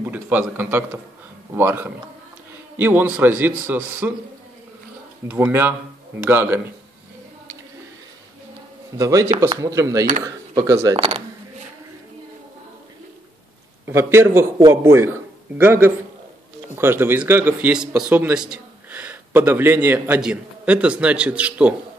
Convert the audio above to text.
Будет фаза контактов вархами. И он сразится с двумя гагами. Давайте посмотрим на их показатели. Во-первых, у обоих гагов, у каждого из гагов есть способность подавления 1. Это значит, что